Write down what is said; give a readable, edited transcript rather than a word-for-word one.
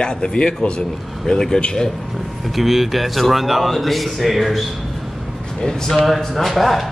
Yeah, the vehicle's in really good shape. I'll give you guys a rundown on this. Naysayers, it's not bad.